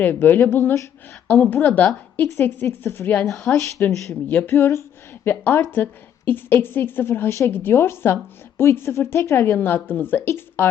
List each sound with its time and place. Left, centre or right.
0.0 s a woman's voice: left
3.5 s speech: left
3.8 s speech: left
4.5 s a woman's voice: left
5.2 s a woman's voice: left
9.6 s speech: left